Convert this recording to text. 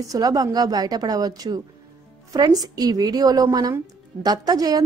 సులభంగా బయటపడవచ్చు. ఫ్రెండ్స్, ఈ వీడియోలో మనం దత్త జయంతి.